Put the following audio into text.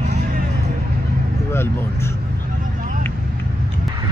ویلمونٹ۔